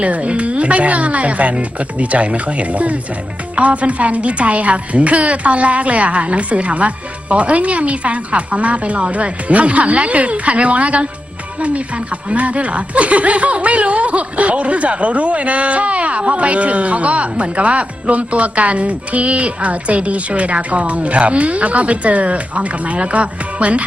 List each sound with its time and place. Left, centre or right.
0.0 s speech: right
12.3 s speech: right